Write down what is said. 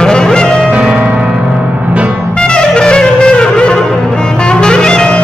(no speech)